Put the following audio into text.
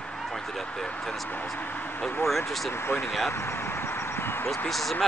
Pointed at the tennis balls. I was more interested in pointing at those pieces of metal.